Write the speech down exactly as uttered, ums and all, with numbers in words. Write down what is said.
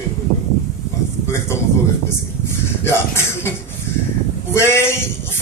Maar het ligt op mijn gewicht misschien. Ja. Wij.